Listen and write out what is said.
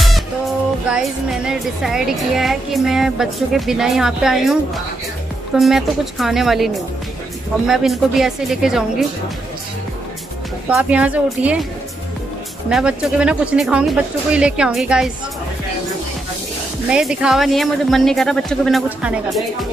तो गाइस मैंने डिसाइड किया है कि मैं बच्चों के बिना यहाँ पे आई हूँ, तो मैं तो कुछ खाने वाली नहीं हूँ और मैं अब इनको भी ऐसे लेके जाऊँगी। तो आप यहाँ से उठिए, मैं बच्चों के बिना कुछ नहीं खाऊंगी, बच्चों को ही लेके आऊँगी। गाइस मैं ये दिखावा नहीं है, मुझे मन नहीं कर रहा बच्चों के बिना कुछ खाने का।